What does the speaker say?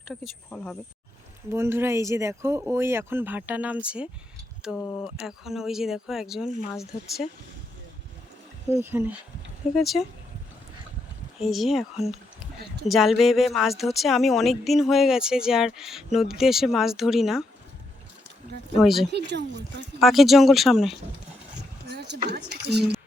একটা কিছু ফল হবে। বন্ধুরা এই যে দেখো, ওই এখন ভাটা নামছে। তো এখন ওই যে দেখো একজন মাছ ধরছে ওইখানে, ঠিক আছে। এই যে এখন জাল বেয়ে বেয়ে মাছ ধরছে। আমি অনেক দিন হয়ে গেছে যে আর নদীতে এসে মাছ ধরি না। ওই যে পাখির জঙ্গল সামনে।